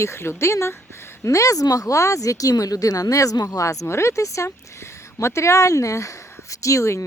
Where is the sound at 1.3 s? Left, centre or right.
Left.